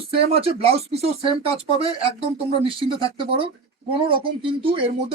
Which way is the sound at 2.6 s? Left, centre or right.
Centre.